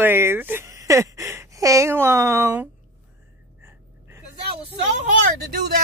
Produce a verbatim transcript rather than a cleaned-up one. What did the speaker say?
Hey, Mom. Cause that was so hard to do that.